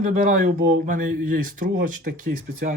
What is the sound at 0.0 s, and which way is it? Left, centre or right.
Speech, right.